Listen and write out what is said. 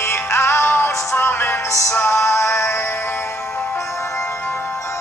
Out from inside.